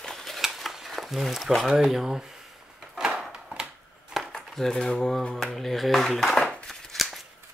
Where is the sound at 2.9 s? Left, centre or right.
Centre.